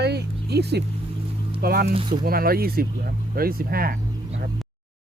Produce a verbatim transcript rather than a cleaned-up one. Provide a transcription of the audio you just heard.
ยี่สิบ ประมาณสูงประมาณร้อยยี่สิบครับร้อยยี่สิบห้านะครับ